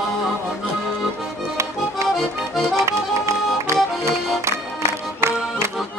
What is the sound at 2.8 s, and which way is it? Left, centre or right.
Accordion, right.